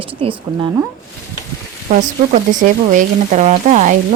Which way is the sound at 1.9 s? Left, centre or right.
Right.